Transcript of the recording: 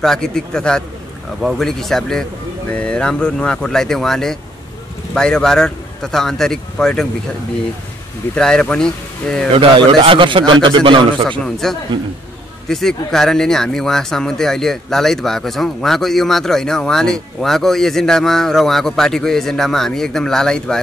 प्राकृतिक तथा भौगोलिक हिसाबले राम्रो नुवाकोटलाई चाहिँ उहाँले बाहिरबाट तथा आन्तरिक पर्यटक भित्राएर पनि एउटा आकर्षक गन्तव्य बनाउन सक्नुहुन्छ। त्यसै कारणले नै हामी उहाँ सामु चाहिँ अहिले लालायित भएको छौँ। उहाँको यो मात्र होइन, उहाँको एजेन्डामा र उहाँको पार्टीको एजेन्डामा हामी एकदम लालायित भएको।